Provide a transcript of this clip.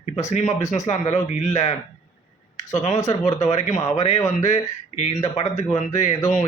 இப்போ சினிமா பிஸ்னஸ்லாம் அந்த அளவுக்கு இல்லை. ஸோ கமல் சார் பொறுத்த வரைக்கும் அவரே வந்து இந்த படத்துக்கு வந்து எதுவும்.